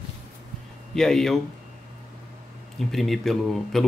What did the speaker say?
E aí eu imprimi pelo